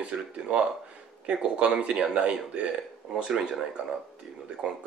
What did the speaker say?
するっていうのは結構他の店にはないので、面白いんじゃないかなっていうので、今回。